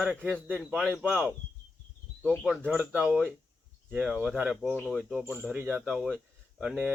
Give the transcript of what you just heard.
ખેસ દઈને પાણી પાવ તો પણ ઢળતા હોય, જે વધારે પવન હોય તો પણ ઢરી જતા હોય. અને